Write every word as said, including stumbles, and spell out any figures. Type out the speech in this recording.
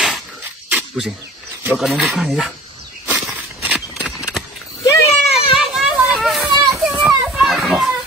不行，我赶紧去看一下。救命！救命！救命！